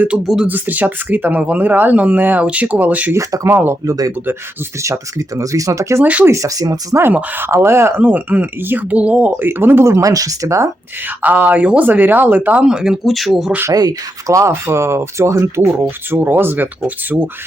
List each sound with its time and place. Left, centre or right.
0.4 s speech: right
3.4 s speech: right
3.8 s speech: right
4.8 s speech: right
7.1 s speech: right
7.4 s speech: right
8.0 s speech: right
9.5 s speech: right
10.0 s speech: right
11.0 s speech: right
11.9 s speech: right
12.6 s speech: centre
13.1 s speech: centre
13.7 s speech: right